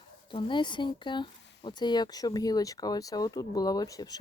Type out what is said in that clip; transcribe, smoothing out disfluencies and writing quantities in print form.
Тонесеньке. Оце якщо б гілочка оця отут була, взагалі.